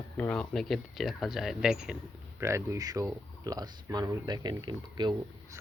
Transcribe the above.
আপনারা অনেকে দেখা যায় দেখেন, প্রায় 200 প্লাস মানুষ দেখেন, কিন্তু কেউ।